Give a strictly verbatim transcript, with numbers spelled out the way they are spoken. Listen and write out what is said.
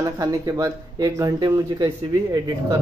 खाना खाने के बाद एक घंटे मुझे कैसे भी एडिट कर।